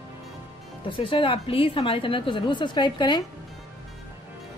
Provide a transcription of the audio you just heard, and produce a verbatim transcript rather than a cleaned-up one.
तो सिस्टर, आप प्लीज़ हमारे चैनल को ज़रूर सब्सक्राइब करें।